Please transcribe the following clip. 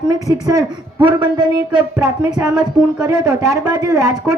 પ્રાથમિક શિક્ષણ પોરબંદરની એક પ્રાથમિક શાળામાં જ પૂર્ણ કર્યો હતો. ત્યારબાદ રાજકોટ.